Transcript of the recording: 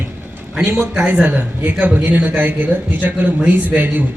आणि मग काय झालं, एका भगिनीनं काय केलं, तिच्याकडे म्हैस व्याली होती.